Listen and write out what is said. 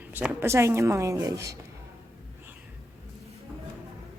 Sarap basahin yung mga yan, guys.